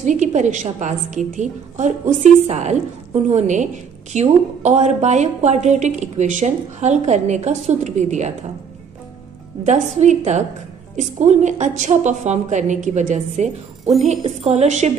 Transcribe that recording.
की परीक्षा पास की थी और उसी साल उन्होंने क्यूब और बायोक्वाड्रेटिक इक्वेशन हल करने का सूत्र भी दिया था। 10वीं तक स्कूल में अच्छा परफॉर्म करने की वजह से उन्हें स्कॉलरशिप।